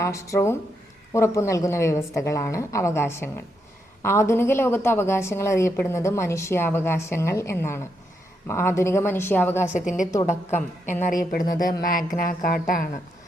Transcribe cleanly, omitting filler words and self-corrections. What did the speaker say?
രാഷ്ട്രവും ഉറപ്പു നൽകുന്ന വ്യവസ്ഥകളാണ് അവകാശങ്ങൾ. ആധുനിക ലോകത്ത് അവകാശങ്ങൾ അറിയപ്പെടുന്നത് മനുഷ്യാവകാശങ്ങൾ എന്നാണ്. ആധുനിക മനുഷ്യാവകാശത്തിന്റെ തുടക്കം എന്നറിയപ്പെടുന്നത് മാഗ്ന കാർട്ട ആണ്.